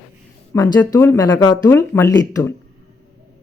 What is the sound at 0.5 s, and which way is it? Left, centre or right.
Speech, centre.